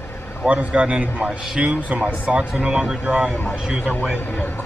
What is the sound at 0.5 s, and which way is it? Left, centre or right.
A man's voice, centre.